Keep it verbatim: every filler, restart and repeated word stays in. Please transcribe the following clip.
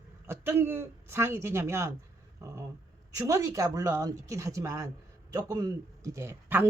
어떤 상황이 되냐면 어, 주머니가 물론 있긴 하지만 조금 이제 방.